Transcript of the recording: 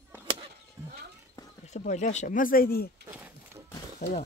تو بالاش ما زیدی.